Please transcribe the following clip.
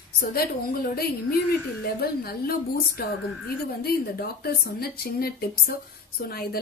So that உங்களோட immunity level நல்லா boost ஆகும். இது வந்து இந்த டாக்டர் சொன்ன சின்ன டிப்ஸ். ஸோ நான் இதெல்லாம்